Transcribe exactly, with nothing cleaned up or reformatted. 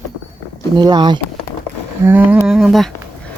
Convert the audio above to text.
กินหลายๆอ่าได้.